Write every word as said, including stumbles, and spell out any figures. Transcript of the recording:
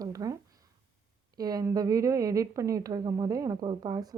சொல்கிறேன். இந்த video edit பண்ணிகிட்டு இருக்கும் போதே எனக்கு ஒரு பார்சல்.